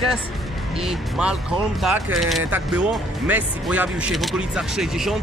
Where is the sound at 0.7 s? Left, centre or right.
Centre.